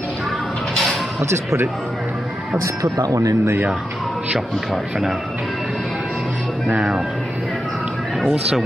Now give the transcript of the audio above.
I'll just put that one in the shopping cart for now. Now, I also